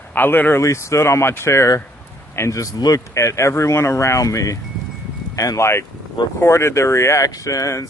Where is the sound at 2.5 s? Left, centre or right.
Left.